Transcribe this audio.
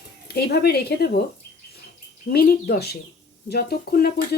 এইভাবে রেখে দেব মিনিট 10, যতক্ষণ না পর্যন্ত।